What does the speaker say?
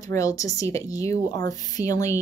Thrilled to see that you are feeling